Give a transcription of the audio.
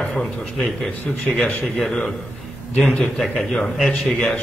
Fontos lépés szükségességéről döntöttek egy olyan egységes,